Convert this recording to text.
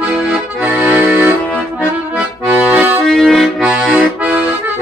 (no speech)